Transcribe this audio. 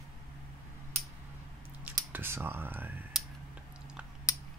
To side.